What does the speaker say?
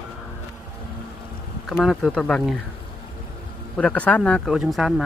Kemana tuh terbangnya? Udah ke sana, ke ujung sana.